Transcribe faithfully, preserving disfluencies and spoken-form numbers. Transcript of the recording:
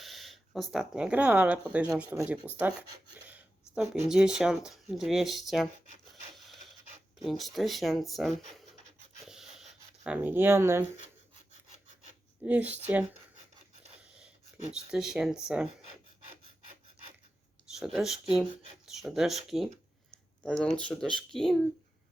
Ostatnia gra, ale podejrzewam, że to będzie pustak. sto pięćdziesiąt, dwieście, pięć tysięcy, dwa miliony, dwieście, pięć tysięcy, trzy dyszki, trzy dyszki, dadzą trzy dyszki.